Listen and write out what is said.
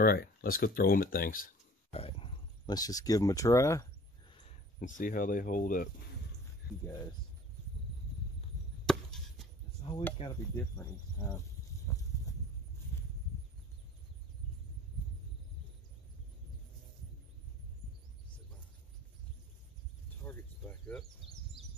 All right, let's go throw them at things. All right, let's just give them a try and see how they hold up. You guys, it's always got to be different each time. Set my targets back up.